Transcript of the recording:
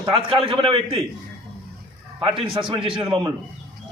తాత్కాలికమైన వ్యక్తి పార్టీని సస్పెండ్ చేసినది మమ్మల్ని.